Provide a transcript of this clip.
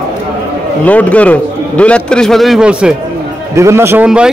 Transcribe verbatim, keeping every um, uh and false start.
Load গরু দুই লাখ তিরিশ পঁয়ত্রিশ বলছে, দিবেন না শোভন ভাই?